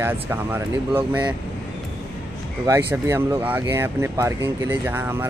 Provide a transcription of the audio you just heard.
आज का हमारा न्यू ब्लॉग में। तो गाइस अभी हम लोग आ गए हैं अपने पार्किंग के लिए, जहां हमारा।